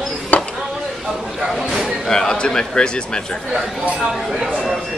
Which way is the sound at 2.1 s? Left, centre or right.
Centre.